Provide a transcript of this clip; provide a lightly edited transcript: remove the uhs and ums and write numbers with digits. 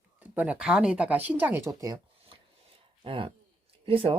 뭐냐 간에다가 신장에 좋대요. 그래서.